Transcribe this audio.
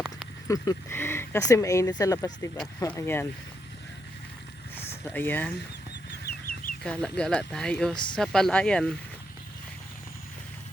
Kasi mainit sa labas, diba? Ayan. So, ayan. Gala-gala tayo sa palayan.